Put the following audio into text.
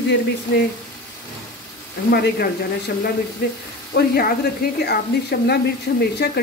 देर में इसमें हमारे गल जाना है शिमला मिर्च में। और याद रखें कि आपने शिमला मिर्च हमेशा।